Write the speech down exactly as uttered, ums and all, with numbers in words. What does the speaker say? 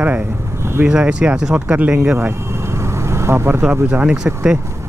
रहा है। अभी ऐसे यहाँ से शॉर्ट कर लेंगे भाई, वहाँ पर तो आप जा नहीं सकते।